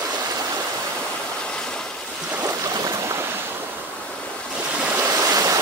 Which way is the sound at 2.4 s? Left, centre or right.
Right.